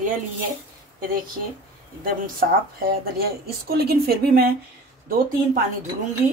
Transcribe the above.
दलिया ली है, ये देखिए एकदम साफ है दलिया। इसको लेकिन फिर भी मैं 2-3 पानी धुलूंगी।